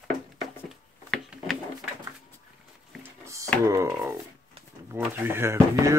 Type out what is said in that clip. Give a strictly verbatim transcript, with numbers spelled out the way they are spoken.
So, what we have here.